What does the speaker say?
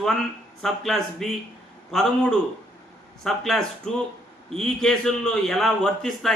1 sub clause B, 13 sub clause 2 ఈ కేసుల్లో ఎలా వర్తిస్తాయి?